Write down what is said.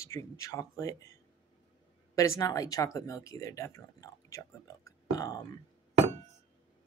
Drink chocolate. But it's not like chocolate milk either. Definitely not like chocolate milk.